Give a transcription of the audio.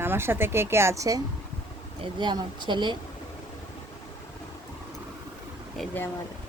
আমার সাথে কে কে আছে? এই যে আমার ছেলে, এই যে আমার।